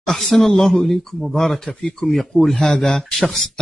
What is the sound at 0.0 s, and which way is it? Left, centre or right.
Speech, centre.